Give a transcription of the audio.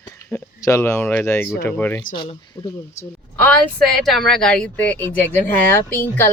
চলো আমরা যাই, উঠে পড়ি। চলো উঠে পড়ো, চলো। অল সেট, আমরা গাড়িতে। এই যে একজন, হ্যাঁ, পিঙ্ক।